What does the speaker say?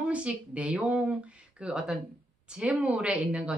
형식, 내용, 그 어떤 제물에 있는.